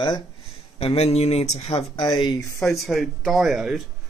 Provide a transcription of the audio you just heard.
There. And then you need to have a photodiode.